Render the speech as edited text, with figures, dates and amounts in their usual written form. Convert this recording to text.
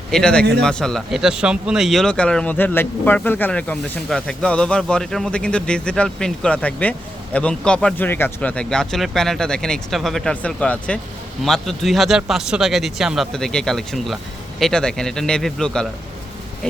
এটা দেখেন মাশাআল্লাহ, এটা সম্পূর্ণ ইয়েলো কালারের মধ্যে লাইট পার্পল কালারের কম্বিনেশন করা থাকবে। অল ওভার বডিটার মধ্যে কিন্তু ডিজিটাল প্রিন্ট করা থাকবে এবং কপার জরির কাজ করা থাকবে। আঁচলের প্যানেলটা দেখেন এক্সট্রা ভাবে টার্সেল করা আছে। মাত্র 2500 টাকায় দিচ্ছি আমরা আপনাদেরকে এই কালেকশনগুলো। এটা দেখেন, এটা navy blue colour.